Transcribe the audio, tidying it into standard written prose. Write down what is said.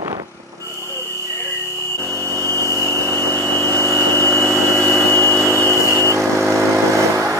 (no speech)